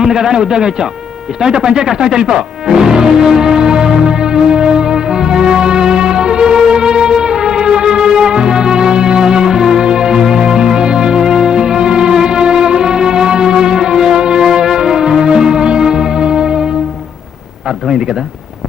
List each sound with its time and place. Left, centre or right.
0.0 s a man's voice: centre
1.4 s music: centre